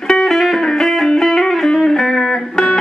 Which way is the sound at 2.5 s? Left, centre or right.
Left.